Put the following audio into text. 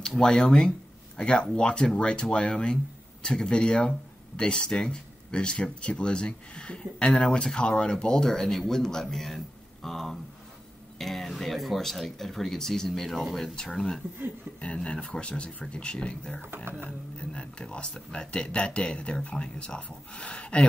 Wyoming. I got walked in right to Wyoming, took a video. They stink. They just keep losing. And then I went to Colorado Boulder, and they wouldn't let me in. And they, of course, had a pretty good season, made it all the way to the tournament. And then, of course, there was a freaking shooting there. And then they lost that day that they were playing. It was awful. Anyway.